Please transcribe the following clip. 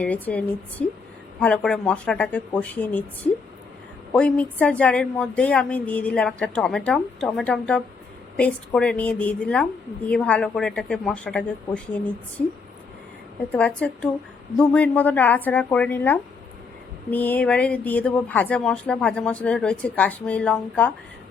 নেড়ে চেড়ে নিচ্ছি, ভালো করে মশলাটাকে কষিয়ে নিচ্ছি। ওই মিক্সার জারের মধ্যেই আমি দিয়ে দিলাম একটা টমেটোটা পেস্ট করে নিয়ে দিয়ে দিলাম। দিয়ে ভালো করে এটাকে মশলাটাকে কষিয়ে নিচ্ছি। দেখতে পাচ্ছ, একটু 2 মিনিট মতো নাড়াচাড়া করে নিলাম। নিয়ে এবারে দিয়ে দেবো ভাজা মশলা। ভাজা মশলা রয়েছে কাশ্মীরি লঙ্কা,